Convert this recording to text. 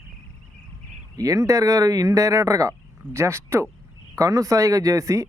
ఎన్టీఆర్ గారు ఇండైరెక్ట్గా జస్ట్ కన్ను సైగ చేసి.